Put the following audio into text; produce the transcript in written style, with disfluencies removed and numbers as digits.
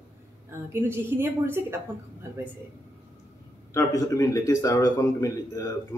কিন্তু যিখিনিয়ে পঢ়িছে, কিতাপখন খুব ভাল পাইছে। তাৰপিছত তুমি লেটেষ্ট আৰু এখন তুমি।